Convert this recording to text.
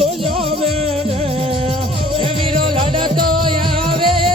આવે રે. વીરો લડતો આવે.